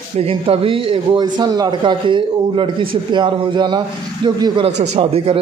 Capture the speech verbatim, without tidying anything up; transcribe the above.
लेकिन तभी एगो ऐसा लड़का के वो लड़की से प्यार हो जाला जो कि ओकरा से शादी करे।